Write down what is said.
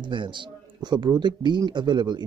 Advance of a product being available.